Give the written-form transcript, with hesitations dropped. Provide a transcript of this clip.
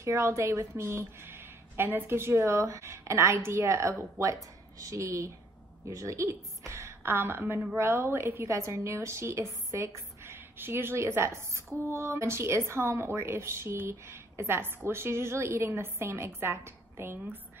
Here all day with me, and this gives you an idea of what she usually eats. Monroe, if you guys are new, she is 6. She usually is at school. When she is home or if she is at school, she's usually eating the same exact things.